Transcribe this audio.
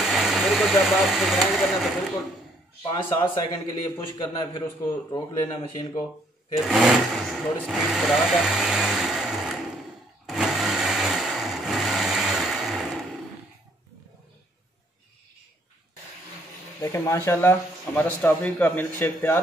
बिल्कुल जब आप ग्राइंड करना है तो बिल्कुल 5-7 सेकंड के लिए पुश करना है, फिर उसको रोक लेना मशीन को, फिर थोड़ी स्पीड बढ़ा कर। देखें माशाल्लाह हमारा स्ट्रॉबेरी का मिल्क शेक तैयार।